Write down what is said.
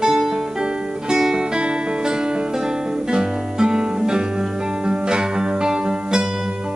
(no speech)